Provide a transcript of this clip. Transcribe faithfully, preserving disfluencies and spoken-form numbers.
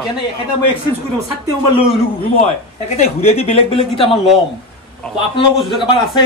কেনে একেটা মই এক্সচেঞ্জ কৰি দিম, চাৰিটা মোবাইল লৈ গ'লো মই, একেটাই ঘূৰাই দি বেলেগ বেলেগ কেইটামান ল'ম। তো আপোনালোকৰ যদি কাৰোবাৰ আছে।